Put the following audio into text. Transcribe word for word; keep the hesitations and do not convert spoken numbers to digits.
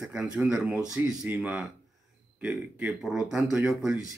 Canción hermosísima, que, que por lo tanto yo felicito.